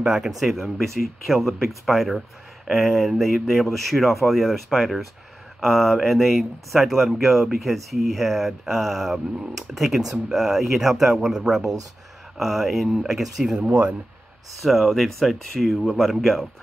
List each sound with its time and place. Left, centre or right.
0.0 s speech: centre
13.6 s speech: right
14.6 s speech: centre